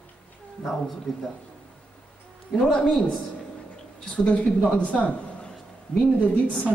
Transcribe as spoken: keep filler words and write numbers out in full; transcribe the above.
Na'udhu billah. You know what that means? Just for those people who don't understand. Meaning they did something.